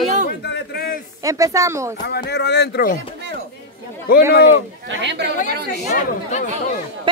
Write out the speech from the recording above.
Cuenta de tres. Empezamos. Habanero adentro. Uno.